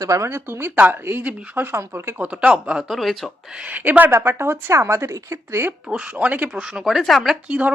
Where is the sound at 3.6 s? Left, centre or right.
Right.